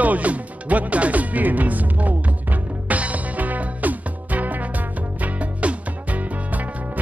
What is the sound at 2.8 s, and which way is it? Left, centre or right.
Music, right.